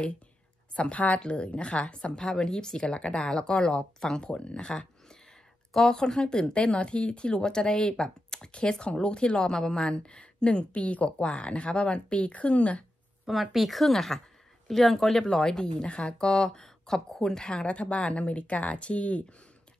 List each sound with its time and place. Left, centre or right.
0.7 s a woman's voice: left
10.7 s speech: left
13.2 s speech: centre; by 19.2 s left